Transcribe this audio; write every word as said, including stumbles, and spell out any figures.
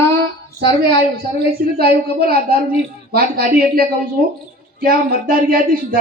સર્વે આવ્યું, સર્વે સી રીતે આવ્યું ખબર? આ દારૂની વાત કાઢી એટલે કહું છું કે આ મતદાર યાદી સુધાર.